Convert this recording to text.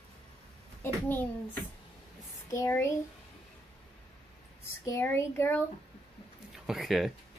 It means scary, scary girl. Okay.